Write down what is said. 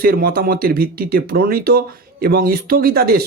মতামতের ভিত্তিতে প্রণীত এবং স্থগিতাদেশ।